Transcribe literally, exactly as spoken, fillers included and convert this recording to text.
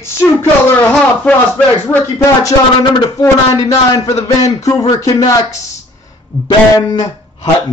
Two-color Hot Prospects rookie patch auto number to four ninety-nine for the Vancouver Canucks, Ben Hutton.